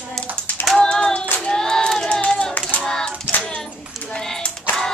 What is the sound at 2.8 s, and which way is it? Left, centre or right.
Child singing, centre.